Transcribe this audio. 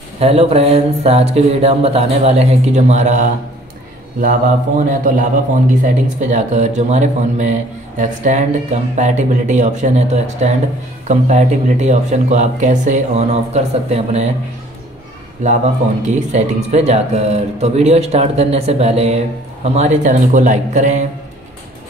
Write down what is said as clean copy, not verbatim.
Hello friends, आज के video हम बताने वाले हैं कि जो हमारा लावा फ़ोन है तो लावा फ़ोन की सेटिंग्स पे जाकर जो हमारे फ़ोन में extend compatibility option है तो extend compatibility option को आप कैसे ऑन ऑफ कर सकते हैं अपने लावा फ़ोन की सेटिंग्स पे जाकर। तो वीडियो स्टार्ट करने से पहले हमारे चैनल को लाइक करें।